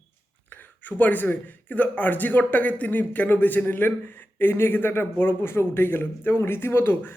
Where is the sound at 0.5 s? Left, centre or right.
Left.